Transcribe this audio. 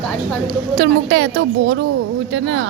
তোর মুখটা এত বড়, ওইটা না।